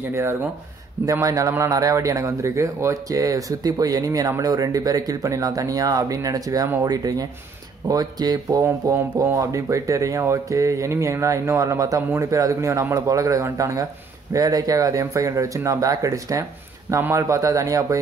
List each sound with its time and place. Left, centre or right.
0.1 s speech: right
8.8 s speech: right